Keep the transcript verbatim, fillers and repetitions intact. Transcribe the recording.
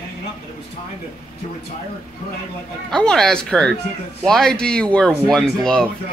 I want to ask Kurt, why do you wear one glove?